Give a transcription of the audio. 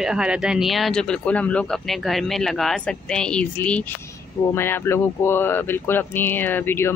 हरा धनिया जो बिल्कुल हम लोग अपने घर में लगा सकते हैं ईज़िली, वो मैंने आप लोगों को बिल्कुल अपनी वीडियो।